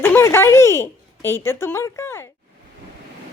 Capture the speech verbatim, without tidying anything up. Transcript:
তোমার গাড়ি, এইটা তোমার কার?